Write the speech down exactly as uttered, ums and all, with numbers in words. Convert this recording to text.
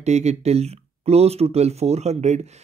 Take it till close to twelve four hundred.